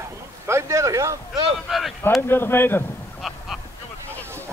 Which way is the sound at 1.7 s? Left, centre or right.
Centre.